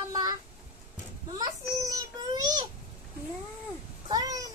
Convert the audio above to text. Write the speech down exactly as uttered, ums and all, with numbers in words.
Mama. Mama, slippery. Yeah. Color.